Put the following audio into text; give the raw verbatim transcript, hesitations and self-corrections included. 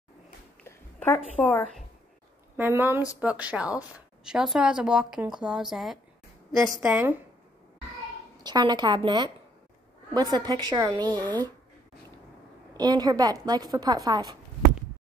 Part four. My mom's bookshelf. She also has a walk-in closet. This thing. China cabinet. With a picture of me. And her bed, like for part five.